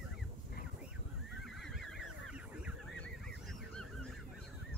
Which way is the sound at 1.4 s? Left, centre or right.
Centre.